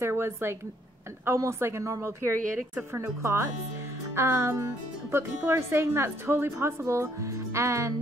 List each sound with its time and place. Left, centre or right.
0.0 s a woman's voice: right